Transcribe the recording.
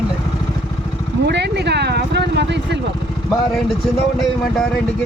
మూడేళ్ళు నీకు అవసరమైంది మాత్రం ఇచ్చి వెళ్ళిపోతుంది. మా రెండు చిన్న ఉండేమంటా, రెండు.